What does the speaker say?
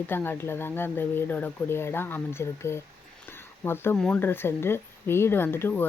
ஈத்தங்காட்டில் தாங்க அந்த வீடோட கூடிய இடம் அமைஞ்சிருக்கு. மொத்தம் 3.5 சென்ட் வீடு வந்துட்டு.